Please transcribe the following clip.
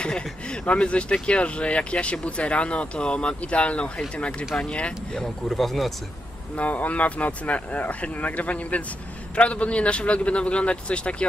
Mamy coś takiego, że jak ja się budzę rano, to mam idealną chęć na nagrywanie. Ja mam kurwa w nocy. No, on ma w nocy chęć na nagrywanie, więc prawdopodobnie nasze vlogi będą wyglądać coś takiego.